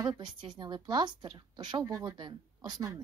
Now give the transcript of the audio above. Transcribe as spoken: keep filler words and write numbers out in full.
Виписці зняли пластир, то шов був один, основний.